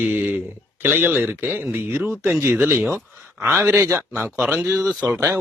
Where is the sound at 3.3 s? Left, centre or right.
Centre.